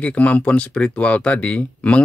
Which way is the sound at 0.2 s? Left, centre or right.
Left.